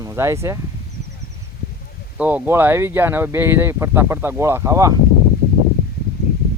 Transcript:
જાય છે. તો ગોળા આવી ગયા ને હવે બેસી જઈ ફરતા ફરતા ગોળા ખાવા.